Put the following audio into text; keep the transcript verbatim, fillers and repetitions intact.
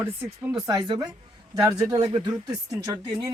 Six পর্যন্ত size হবে। যার যেটা লাগবে দ্রুত স্ক্রিনশট দিয়ে নিয়ে।